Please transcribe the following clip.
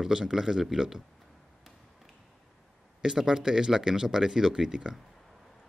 Los dos anclajes del piloto. Esta parte es la que nos ha parecido crítica.